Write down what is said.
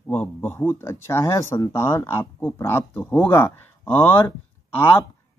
वह बहुत अच्छा है, संतान आपको प्राप्त होगा और आप।